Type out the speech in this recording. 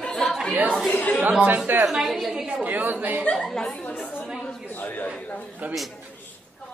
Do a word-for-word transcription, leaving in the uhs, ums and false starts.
Yes, come center. Excuse me. कभी।